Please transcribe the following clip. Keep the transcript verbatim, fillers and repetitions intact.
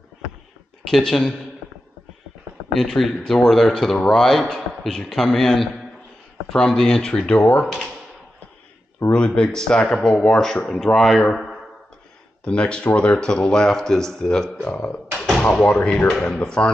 The kitchen entry door there to the right as you come in from the entry door. A really big stackable washer and dryer. The next door there to the left is the uh, hot water heater and the furnace.